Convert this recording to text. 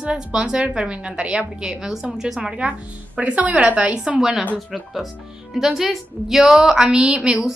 Es sponsor, pero me encantaría porque me gusta mucho esa marca, porque está muy barata y son buenos los productos. Entonces, a mí me gusta.